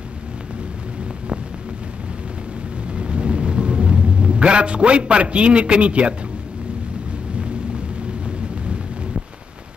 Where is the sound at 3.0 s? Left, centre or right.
Right.